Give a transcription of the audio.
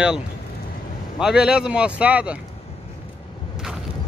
Mas beleza, moçada.